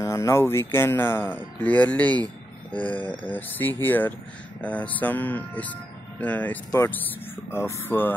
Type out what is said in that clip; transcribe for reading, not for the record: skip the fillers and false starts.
Now we can clearly see here some spots of